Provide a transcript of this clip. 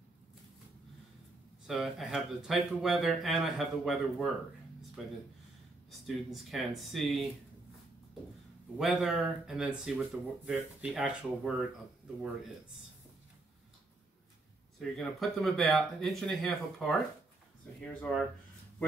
So I have the type of weather and I have the weather word. This way the students can see the weather and then see what the actual word of the word is. So you're going to put them about an inch and a half apart. So here's our